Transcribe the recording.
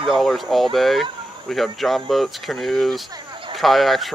Dollars all day. We have johnboats, canoes, kayaks.